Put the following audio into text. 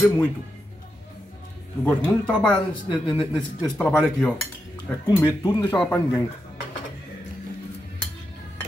Muito. Eu gosto muito de trabalhar nesse trabalho aqui, ó. É comer tudo, não deixar lá pra ninguém.